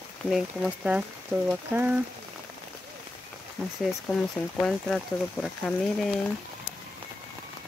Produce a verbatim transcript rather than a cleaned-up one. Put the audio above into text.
Miren cómo está todo acá. Así es como se encuentra todo por acá, miren.